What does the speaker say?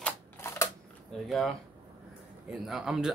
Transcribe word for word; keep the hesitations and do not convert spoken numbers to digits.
There you go. And I'm just.